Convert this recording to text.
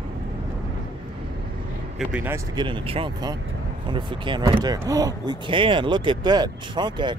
It'd be nice to get in the trunk, huh? Wonder if we can right there. We can. Look at that. Trunk.